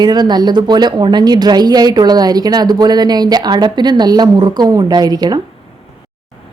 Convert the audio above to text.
നല്ലതുപോലെ ഉണങ്ങി ഡ്രൈ ആയിട്ടുള്ളതായിരിക്കണം. അതുപോലെ തന്നെ അതിന്റെ അടപ്പിന് നല്ല മുറുക്കവും ഉണ്ടായിരിക്കണം.